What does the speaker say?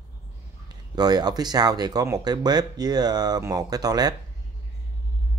Rồi ở phía sau thì có một cái bếp với một cái toilet.